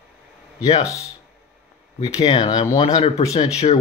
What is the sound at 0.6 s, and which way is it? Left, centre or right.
Speech, left.